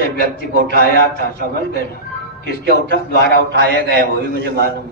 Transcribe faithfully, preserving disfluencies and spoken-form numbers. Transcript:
व्यक्ति को उठाया था, समझ गए ना, किसके उठा द्वारा उठाए गए वो भी मुझे मालूम।